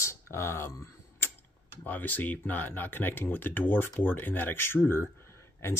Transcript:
Obviously not connecting with the dwarf board in that extruder. And